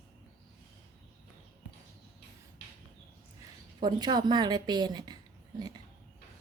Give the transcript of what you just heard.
ฝนชอบมากเลยเปเนี่ย